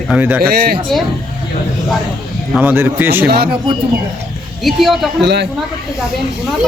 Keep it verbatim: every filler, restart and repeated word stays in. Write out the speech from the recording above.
আমি দেখাচ্ছি আমাদের পেশ ইমাম। দ্বিতীয়, যখন আপনি গুনাহ করতে যাবেন, গুনাহ।